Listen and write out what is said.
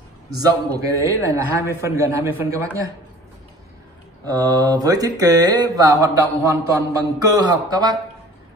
Rộng của cái đế này là 20 phân, gần 20 phân các bác nhé. Với thiết kế và hoạt động hoàn toàn bằng cơ học các bác.